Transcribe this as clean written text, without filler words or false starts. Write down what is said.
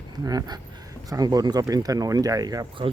นะฮะข้างบนก็เป็นถนนใหญ่ครับเขา